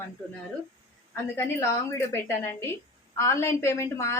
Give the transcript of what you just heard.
అంటున్నారు. అందుకని long video పెట్టానండి. ఆన్లైన్ పేమెంట్ మా.